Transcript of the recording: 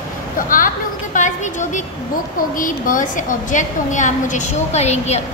तो आप लोगों के पास भी जो भी बुक होगी, ब से ऑब्जेक्ट होंगे, आप मुझे शो करेंगे।